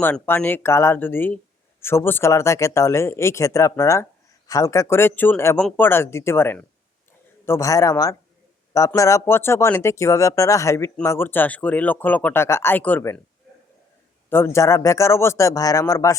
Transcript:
পানির কালার যদি সবুজ কালার থাকে তাহলে এই ক্ষেত্রে আপনারা হালকা করে চুন এবং পটাশ দিতে পারেন। তো ভাইয়ের আমার, তো আপনারা পচা পানিতে কিভাবে আপনারা হাইব্রিড মাগুর চাষ করে লক্ষ লক্ষ টাকা আয় করবেন? তো যারা বেকার অবস্থায় ভাইয়ের আমার।